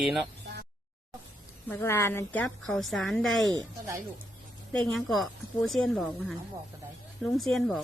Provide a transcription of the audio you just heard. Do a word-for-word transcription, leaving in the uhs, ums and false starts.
เนาะ บักลานั่นจับข้าวสารได้ เลขหยังเกาะปูเซียนบอกมาหัน ลุงเซียนบอก